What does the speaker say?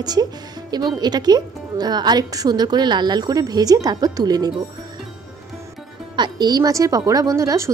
এবং এটাকে আর একটু সুন্দর করে লাল লাল করে ভেজে তারপর তুলে নেব। আর এই মাছের পকোড়া বন্ধুরা।